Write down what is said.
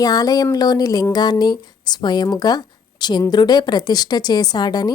ఈ ఆలయంలోని లింగాన్ని స్వయముగా చంద్రుడే ప్రతిష్ఠ చేశాడని.